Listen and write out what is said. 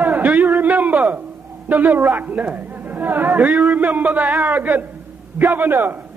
Do you remember the Little Rock Nine? Do you remember the arrogant governor?